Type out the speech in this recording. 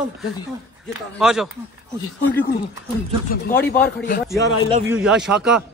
जल्दी आ जाओ, गाड़ी बाहर खड़ी है। यार I love you यार शाका।